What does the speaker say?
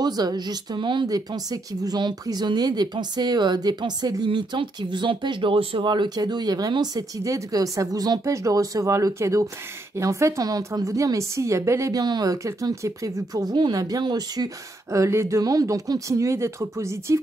Justement, des pensées qui vous ont emprisonné, des pensées limitantes qui vous empêchent de recevoir le cadeau. Il y a vraiment cette idée que ça vous empêche de recevoir le cadeau. Et en fait, on est en train de vous dire, mais si, il y a bel et bien quelqu'un qui est prévu pour vous, on a bien reçu les demandes, donc continuez d'être positif.